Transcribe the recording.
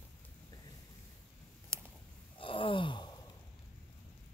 Oh.